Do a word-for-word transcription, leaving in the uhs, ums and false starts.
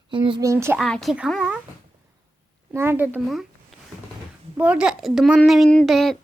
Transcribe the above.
Henüz benimki erkek ama. Nerede Duman? Bu arada Duman'ın evini de.